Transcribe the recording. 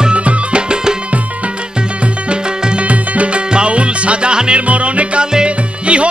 বাউল শাহজাহানের মরণ কালে ইহ।